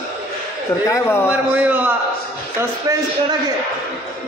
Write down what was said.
तर काय भावा? मूवी बाबा, सस्पेन्स कडक आहे.